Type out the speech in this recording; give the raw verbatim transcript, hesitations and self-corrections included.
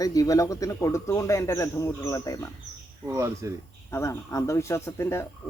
ജീവലോകത്തിന് കൊടുത്തുകൊണ്ട് എന്റെ രഥം ഉരുളട്ടെ എന്നാണ്. ഓ, അത് ശരി. അതാണ് അന്ധവിശ്വാസത്തിന്റെ.